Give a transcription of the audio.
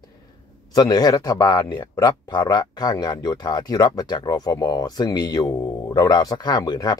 เสนอให้รัฐบาลเนี่ยรับภาระค่างานโยธาที่รับมาจากรฟม.ซึ่งมีอยู่ราวๆสัก